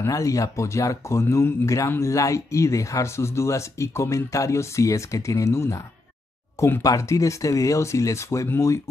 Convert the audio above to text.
Y apoyar con un gran like y dejar sus dudas y comentarios si es que tienen una. Compartir este video si les fue muy